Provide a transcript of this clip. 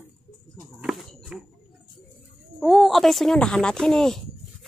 Ub, ob peb xub nyob nram hav nrad thiab ne.